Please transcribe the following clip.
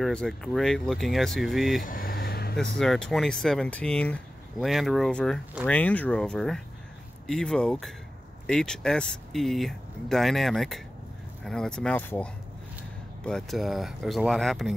Here is a great looking SUV. This is our 2017 Land Rover Range Rover Evoque HSE Dynamic. I know that's a mouthful, but there's a lot happening.